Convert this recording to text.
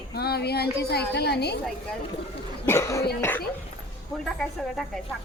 हा, विहानची सायकल आणि सायकल. फुल टाकायचं, सगळं टाकायचं.